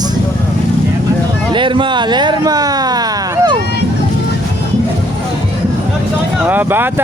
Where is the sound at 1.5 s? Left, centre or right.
Centre.